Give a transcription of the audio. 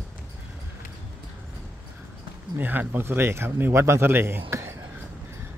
นี่หาดบางเสร่ครับนี่วัดบางเสร่